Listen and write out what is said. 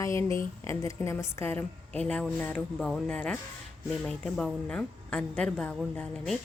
Hi అండి, అందరికీ నమస్కారం. ఎలా ఉన్నారు? బాగున్నారా? మేమైతే బాగున్నాం. అందరు బాగుండాలని.